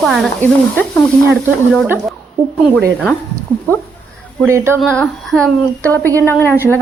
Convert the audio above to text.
ഇതും ഇട്ട് നമുക്കിനി അടുത്ത് ഇതിലോട്ട് ഉപ്പും കൂടി ഇടണം. ഉപ്പ് കൂടിയിട്ടൊന്ന് തിളപ്പിക്കേണ്ട അങ്ങനെ ആവശ്യമില്ല.